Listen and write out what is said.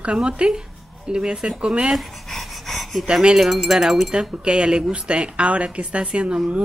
Camote, le voy a hacer comer y también le vamos a dar agüita porque a ella le gusta ahora que está haciendo.